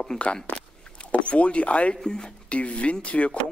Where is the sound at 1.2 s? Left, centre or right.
Left.